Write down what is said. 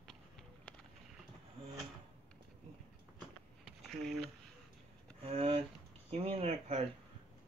Give me another card.